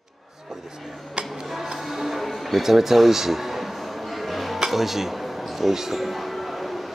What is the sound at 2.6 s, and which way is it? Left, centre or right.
Music, centre.